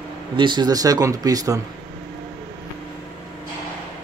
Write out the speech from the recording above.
This is the second piston.